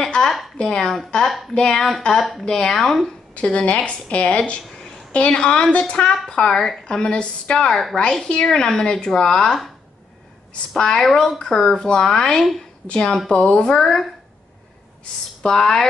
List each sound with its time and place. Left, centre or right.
0.0 s a sound: centre
0.6 s speech: centre
2.4 s speech: centre
3.3 s a woman's voice: centre
4.6 s a sound: centre
5.1 s speech: centre
7.7 s a woman's voice: centre
8.0 s speech: centre
10.7 s speech: centre
12.8 s speech: centre
15.4 s speech: centre